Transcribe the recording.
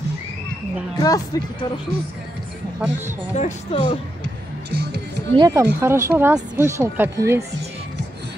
Да. Как раз таки хорошо. Ну, хорошо. Так что. Летом хорошо, раз вышел, как есть.